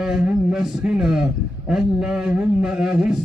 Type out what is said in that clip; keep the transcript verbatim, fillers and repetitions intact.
Allahümme eskina, Allahümme.